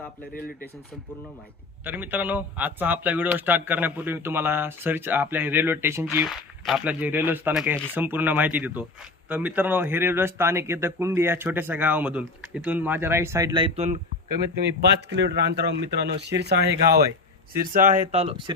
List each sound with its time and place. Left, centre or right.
1.8 s speech: centre; by 14.0 s right
14.5 s speech: right